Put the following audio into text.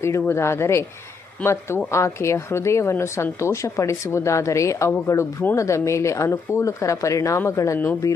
ಇಡುವುದಾದರೆ ಮತ್ತು ಆಕೆಯ ಹೃದಯವನ್ನು ಸಂತೋಷಪಡಿಸುವುದಾದರೆ ಅವುಗಳು ಭ್ರೂಣದ ಮೇಲೆ ಅನುಕೂಲಕರ ಪರಿಣಾಮಗಳನ್ನು.